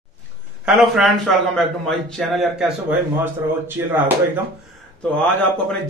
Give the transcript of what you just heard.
Hello friends, welcome back to my channel. यार कैसे हो भाई, मस्त रहो, चिल रहा हो एकदम। तो आज आपको अपने